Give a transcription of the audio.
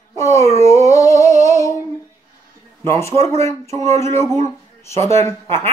Alone. Nå, skål på det. 2-0 til Liverpool. Sådan.